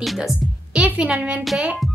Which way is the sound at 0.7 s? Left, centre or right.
Centre.